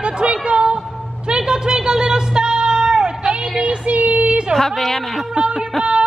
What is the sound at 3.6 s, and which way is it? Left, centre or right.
Child singing, right.